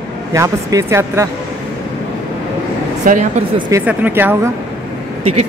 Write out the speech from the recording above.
यहाँ पर स्पेस यात्रा, सर यहाँ पर स्पेस यात्रा में क्या होगा? टिकट।